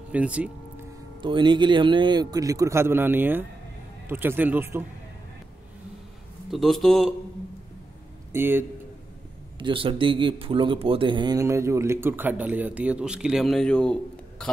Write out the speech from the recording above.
पिंसी। तो इन्हीं के लिए हमने लिक्विड खाद बनानी है। तो चलते हैं दोस्तों। तो दोस्तों ये जो सर्दी के फूलों के पौधे हैं इनमें जो लिक्विड खाद डाली जाती है, तो उसके लिए हमने जो खाद।